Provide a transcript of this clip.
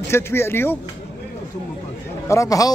تتبيع اليوم؟